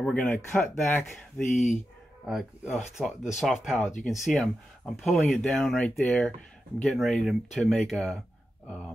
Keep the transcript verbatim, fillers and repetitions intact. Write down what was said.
We're gonna cut back the, uh, uh, the soft palate. You can see I'm, I'm pulling it down right there. I'm getting ready to, to make a, um,